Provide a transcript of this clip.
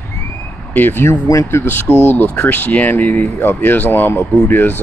If you went through the school of Christianity, of Islam, of Buddhism,